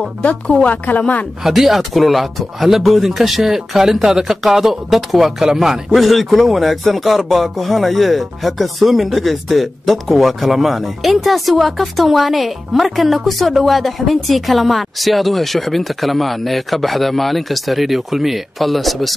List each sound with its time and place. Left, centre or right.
0.7 s speech: left
1.4 s a man's voice: centre